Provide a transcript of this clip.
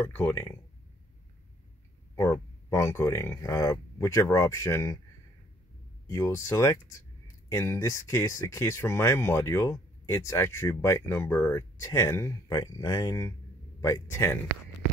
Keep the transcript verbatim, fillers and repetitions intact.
Coding or long coding, uh, whichever option you'll select. In this case, the case for my module, it's actually byte number ten, byte nine, byte ten.